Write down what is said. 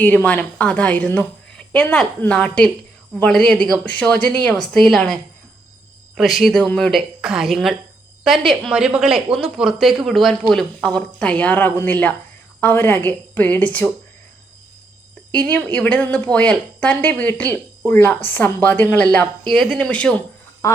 തീരുമാനം അതായിരുന്നു. എന്നാൽ നാട്ടിൽ വളരെയധികം ശോചനീയ അവസ്ഥയിലാണ് റഷീദ ഉമ്മയുടെ കാര്യങ്ങൾ. തന്റെ മരുമകളെ ഒന്ന് പുറത്തേക്ക് വിടുവാൻ പോലും അവർ തയ്യാറാകുന്നില്ല. അവരാകെ പേടിച്ചു. ഇനിയും ഇവിടെ നിന്ന് പോയാൽ തന്റെ വീട്ടിൽ ഉള്ള സമ്പാദ്യങ്ങളെല്ലാം ഏത് നിമിഷവും.